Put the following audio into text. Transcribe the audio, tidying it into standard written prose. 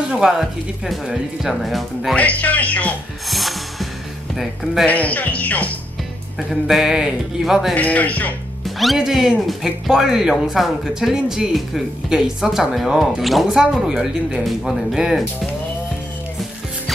패션쇼가 DDP에서 열리잖아요. 근데 패션쇼. 네, 근데 패션쇼. 근데 이번에는 패션쇼. 한혜진 100벌 영상 그 챌린지 이게 있었잖아요. 영상으로 열린대요, 이번에는.